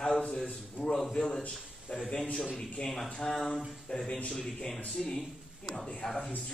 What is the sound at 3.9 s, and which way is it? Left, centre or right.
Speech, left.